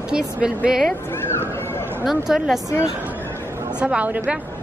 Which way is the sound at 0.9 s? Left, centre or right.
Left.